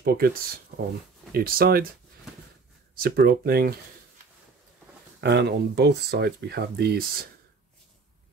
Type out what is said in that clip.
Pockets on each side, zipper opening, and on both sides we have these.